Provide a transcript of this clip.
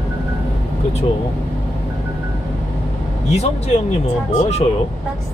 그렇죠. 이성재 형님은 뭐 하셔요?